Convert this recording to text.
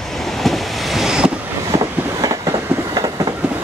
(no speech)